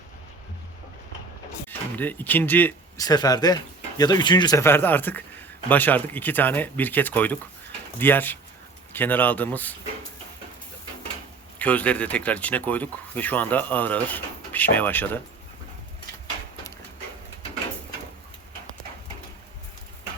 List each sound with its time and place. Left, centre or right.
2.0 s speech: centre
11.6 s speech: centre